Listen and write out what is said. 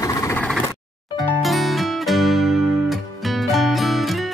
(no speech)